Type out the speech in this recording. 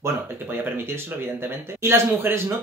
Bueno, el que podía permitírselo, evidentemente. Y las mujeres no